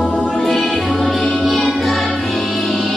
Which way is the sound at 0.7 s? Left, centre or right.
Centre.